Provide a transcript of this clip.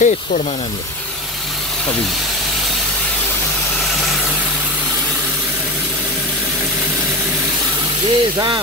Hétkor már nem jött a víz. Gézám!